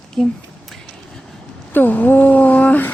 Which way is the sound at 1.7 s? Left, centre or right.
Left.